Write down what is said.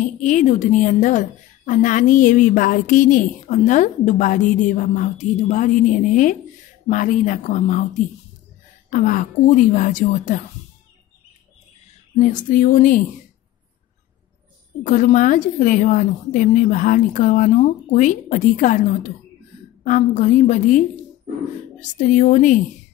એ દૂધની અંદર આ નાની એવી બાળકીને અંદર ડુબાડી દેવામાં આવતી, ડુબાડીને એને મારી નાખવામાં આવતી. આવા કુરિવાજો હતા અને સ્ત્રીઓને ઘરમાં જ રહેવાનું, તેમને બહાર નીકળવાનો કોઈ અધિકાર નહોતો. આમ ઘણી બધી સ્ત્રીઓને.